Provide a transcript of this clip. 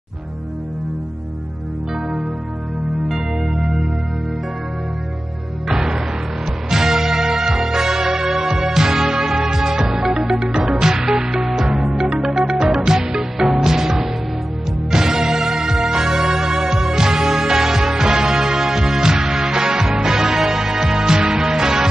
(no speech)